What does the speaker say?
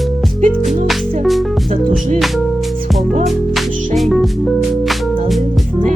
Спіткнувся, затужив, сховав в кишеню. Налили в